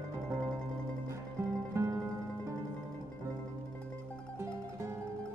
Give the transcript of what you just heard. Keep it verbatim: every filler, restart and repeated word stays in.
(no speech)